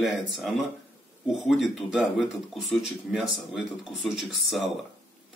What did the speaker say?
Она уходит туда, в этот кусочек мяса, в этот кусочек сала.